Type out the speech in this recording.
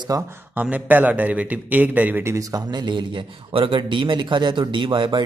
इसका हमने पहला डेरिवेटिव, एक डेरिवेटिव इसका हमने ले लिया है। और अगर d में लिखा जाए तो dy by